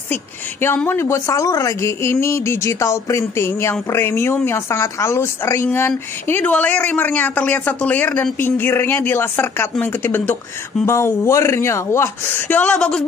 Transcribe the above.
Ya ampun, dibuat salur lagi. Ini digital printing yang premium, yang sangat halus, ringan. Ini dua layer rimernya, terlihat satu layer dan pinggirnya di laser cut mengikuti bentuk mawarnya. Wah, ya Allah, bagus.